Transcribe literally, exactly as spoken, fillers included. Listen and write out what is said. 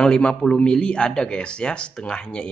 lima puluh mili ada guys ya, setengahnya.